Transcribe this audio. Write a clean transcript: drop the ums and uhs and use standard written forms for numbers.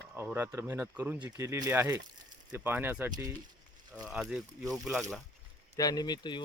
अहोरात्र मेहनत करून जी केलेली आहे ते पाहण्यासाठी आज एक योग लागला. त्यानिमित्त.